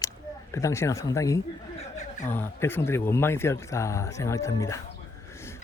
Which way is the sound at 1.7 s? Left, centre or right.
Left.